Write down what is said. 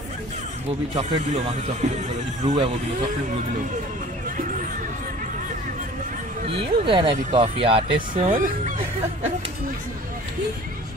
वो भी चॉकलेट भी लो, वहाँ के चॉकलेट ब्रू है, वो भी लो, चॉकलेट ब्रू भी लो। You gonna be coffee artist soon.